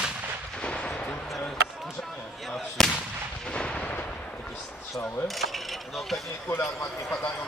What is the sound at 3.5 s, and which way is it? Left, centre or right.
Artillery fire, centre.